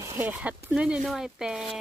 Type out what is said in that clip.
ด หน่วยน้อยๆ แป